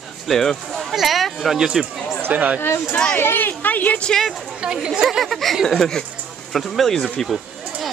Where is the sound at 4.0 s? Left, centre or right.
Centre.